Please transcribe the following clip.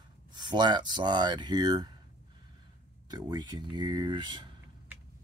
Flat side here that we can use.